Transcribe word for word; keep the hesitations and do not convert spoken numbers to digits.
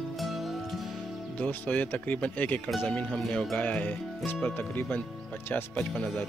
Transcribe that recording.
दोस्तों, ये तकरीबन एक एकड़ ज़मीन हमने उगाया है। इस पर तकरीबन पचास पचपन हज़ार।